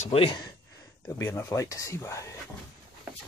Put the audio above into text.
Possibly there'll be enough light to see by.